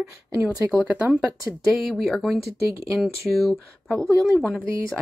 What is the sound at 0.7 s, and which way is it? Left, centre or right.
Speech, centre.